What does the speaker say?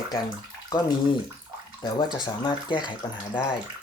กันก็มี แต่ว่าจะสามารถแก้ไขปัญหาได้